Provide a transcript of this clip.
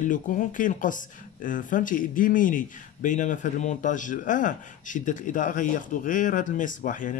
Le courant كينقص، فهمتي، diminue. بينما في هذا المونتاج شده الإضاءة غياخذوا غير هذا المصباح يعني.